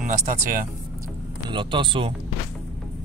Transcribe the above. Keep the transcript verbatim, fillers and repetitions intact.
Na stację Lotosu.